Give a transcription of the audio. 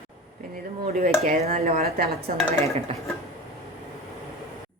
പിന്നെ ഇത് മൂടി വയ്ക്കുക. ഇത് നല്ലപോലെ തിളച്ചൊന്ന് വേകട്ടെ.